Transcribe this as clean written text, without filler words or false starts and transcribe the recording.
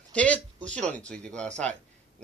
手、後ろについてください。